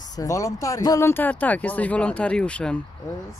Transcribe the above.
Wolontariat. Tak, jesteś wolontariuszem.